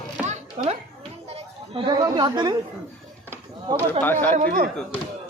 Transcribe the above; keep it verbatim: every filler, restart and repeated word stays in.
তাহলে দেখলাম তুই হাত দিলি। দিলি তো তুই।